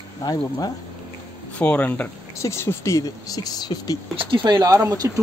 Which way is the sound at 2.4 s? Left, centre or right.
Left.